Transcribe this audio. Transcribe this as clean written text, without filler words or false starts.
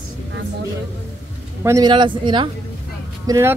Bueno, mira, mira. Mira.